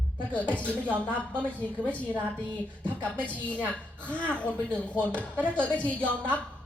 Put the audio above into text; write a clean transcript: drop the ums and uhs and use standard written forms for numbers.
ถ้าเกิดแม่ชีไม่ยอมรับว่าแม่ชีคือแม่ชีราตรีเท่ากับแม่ชีเนี่ยฆ่าคนไปหนึ่งคน แต่ถ้าเกิดแม่ชียอมรับ